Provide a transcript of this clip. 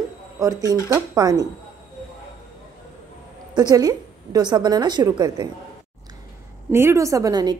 और 3 कप पानी। तो चलिए डोसा बनाना शुरू करते हैं। नीर डोसा बनाने।